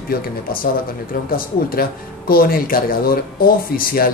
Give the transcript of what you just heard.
Que me pasaba con el Chromecast Ultra, con el cargador oficial.